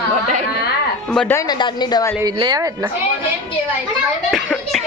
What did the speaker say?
બધાયને દાંતની દવા લેવી, લઈ આવે જ ને. એમ કહેવાય.